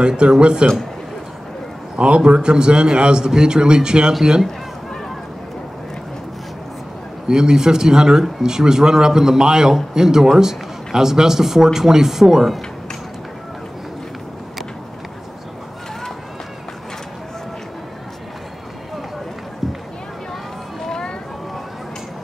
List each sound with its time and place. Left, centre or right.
0.4 s a man's voice: right
2.0 s a man's voice: right
7.2 s a man's voice: right
19.6 s run: centre